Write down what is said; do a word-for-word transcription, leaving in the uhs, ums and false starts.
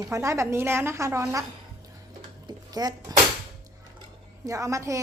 พอได้แบบนี้แล้วนะคะ ร้อนละ ปิดแก๊ส เดี๋ยวเอามาเท